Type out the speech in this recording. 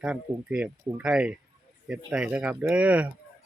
ทางกรุงเทพกรุงไทยเฮ็ดได้นะครับเด้อ